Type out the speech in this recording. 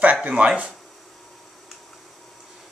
Fact in life.